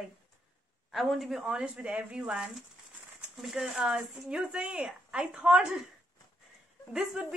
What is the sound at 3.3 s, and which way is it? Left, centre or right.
Speech, centre.